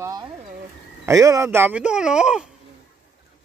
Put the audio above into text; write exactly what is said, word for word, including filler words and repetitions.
Ayun, ang dami doon, oh.